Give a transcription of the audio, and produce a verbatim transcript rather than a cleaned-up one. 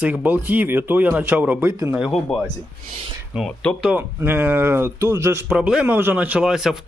Цих болтів, і то я почав робити на його базі. От, тобто е, тут же ж проблема вже почалася в.